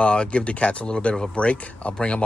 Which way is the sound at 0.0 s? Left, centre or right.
Centre.